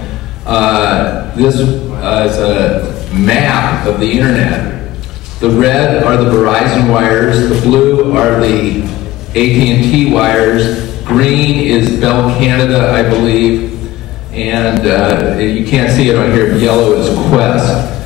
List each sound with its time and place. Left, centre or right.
0.5 s a man's voice: centre